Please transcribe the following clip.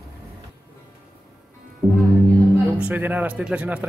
Hljómsveitin er að stilla sína.